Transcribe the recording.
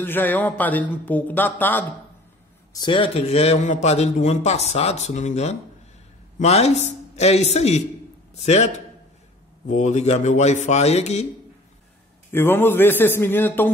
Ele já é um aparelho um pouco datado, certo? Ele já é um aparelho do ano passado, se eu não me engano. Mas é isso aí, certo? Vou ligar meu Wi-Fi aqui. E vamos ver se esse menino é tão